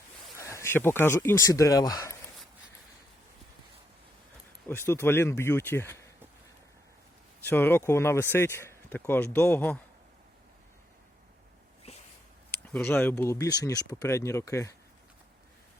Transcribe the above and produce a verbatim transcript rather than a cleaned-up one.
Ще покажу інші дерева. Ось тут Валін Б'юті. Цього року вона висить також довго. Врожаю було більше, ніж попередні роки.